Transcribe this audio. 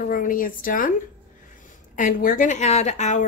Macaroni is done, and we're going to add our